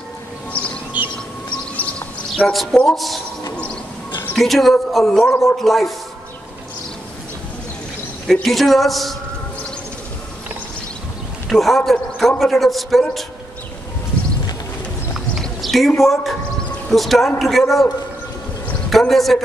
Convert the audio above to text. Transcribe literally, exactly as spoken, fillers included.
That sports teaches us a lot about life. It teaches us to have that competitive spirit, teamwork, to stand together, kandhe se.